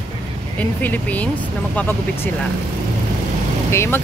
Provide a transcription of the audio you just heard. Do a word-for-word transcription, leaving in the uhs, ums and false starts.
In Philippines na magpapagupit sila. Okay, mag